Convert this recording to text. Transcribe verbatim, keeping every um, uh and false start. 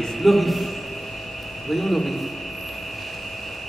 Le Rif. Voyons le Rif.